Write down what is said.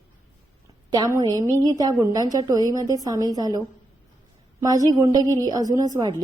त्यामुळे मीही त्या गुंडांच्या टोळीमध्ये सामील झालो. माझी गुंडगिरी अजूनच वाढली.